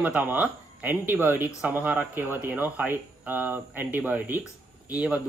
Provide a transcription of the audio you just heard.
තමා ඇන්ටිබයොටික්ස් සමහරක් ඒවා තියෙනවා හයි ඇන්ටිබයොටික්ස්. ඒවා.